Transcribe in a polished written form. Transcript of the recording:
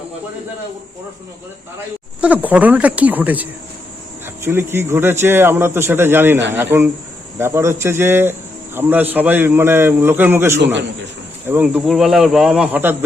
দাদা, ঘটনাটা কি ঘটেছে? অ্যাকচুয়ালি কি ঘটেছে আমরা তো সেটা জানি না। এখন ব্যাপার হচ্ছে যে আমরা সবাই মানে লোকের মুখে শোনা, এবং দুপুরবেলা ওর বাবা মা হঠাৎ।